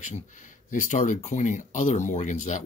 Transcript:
They started coining other Morgans that